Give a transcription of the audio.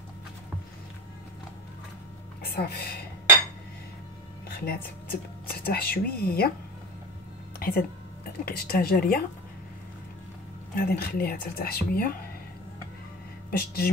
صافي نخليها ترتاح شوية حيت شفتها جارية، غادي نخليها ترتاح شوية باش.